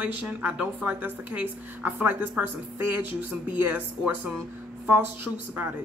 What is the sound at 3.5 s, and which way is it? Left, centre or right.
Speech, centre.